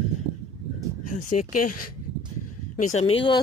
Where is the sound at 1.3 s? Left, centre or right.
Left.